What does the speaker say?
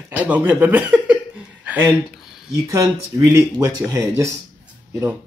And you can't really wet your hair, just, you know.